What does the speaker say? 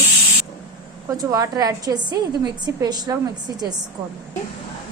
కొంచెం water add చేసి ఇది మిక్సీ పేస్ట్లో మిక్సీ చేసుకోవాలి.